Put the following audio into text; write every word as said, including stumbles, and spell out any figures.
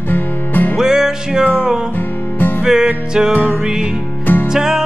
Where's your victory? Tell